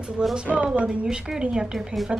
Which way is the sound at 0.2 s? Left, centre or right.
Centre.